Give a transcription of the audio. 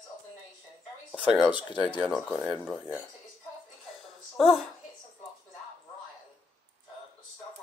I think that was a good idea not going to Edinburgh, yeah. Oh.